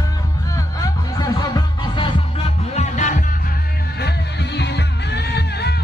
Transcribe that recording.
Geser seblak, geser seblak, ladana.